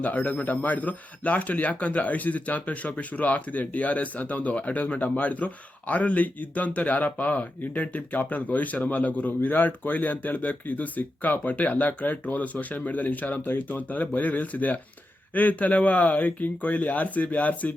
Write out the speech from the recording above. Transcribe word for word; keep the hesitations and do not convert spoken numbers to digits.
Advertisement ಮಾಡಿದ್ರು ಲಾಸ್ಟಲ್ಲಿ. ಯಾಕಂದ್ರೆ I C C champions trophy ಶುರು ಆಗ್ತಿದೆ, D R S ಅಂತ ಒಂದು ಅಡ್ವರ್ಟೈಸ್ಮೆಂಟ್ ಮಾಡಿದ್ರು. ಅದರಲ್ಲಿ ಇದ್ದಂಥವ್ರು ಯಾರಪ್ಪ? Indian team captain Rohit Sharma ಅಲ್ಲ ಗುರು, ವಿರಾಟ್ ಕೊಹ್ಲಿ ಅಂತ ಹೇಳ್ಬೇಕು. ಇದು ಸಿಕ್ಕಾಪಟ್ಟೆ ಎಲ್ಲ ಕಡೆ ಟ್ರೋಲ್. ಸೋಷಿಯಲ್ ಮೀಡಿಯಾದಲ್ಲಿ ಇನ್ಸ್ಟಾಗ್ರಾಮ್ ತೆಗಿತು ಅಂತಂದ್ರೆ ಬರೀ ರೀಲ್ಸ್ ಇದೆ. ಏ ತಲೆವಾ, ಏ king Kohli, R C B, R C.